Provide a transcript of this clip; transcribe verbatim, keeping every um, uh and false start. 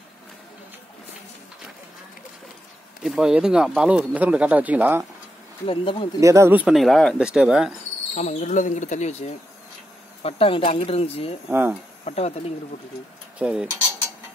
இப்போ எதுங்க அளவு மெஷர்மெண்ட் கரெக்டாக வச்சிங்களா? இல்லை, இந்த பக்கம் இது ஏதாவது லூஸ் பண்ணீங்களா இந்த ஸ்டேவை? ஆமாம், இங்கிட்டு உள்ளது இங்கிட்டு தள்ளி வச்சு, பட்டா அங்கிட்டு அங்கிட்டு இருந்துச்சு. ஆ, பட்டாவை தள்ளி இங்கிட்டு போட்டுருக்கு. சரி.